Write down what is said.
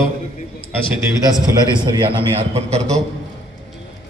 असे देविदास फुलारी सर यांना मी अर्पण करतो.